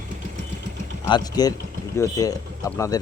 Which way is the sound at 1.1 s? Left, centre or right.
Centre.